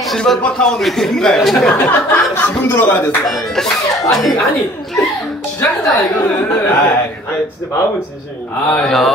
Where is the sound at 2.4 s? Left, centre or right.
Left.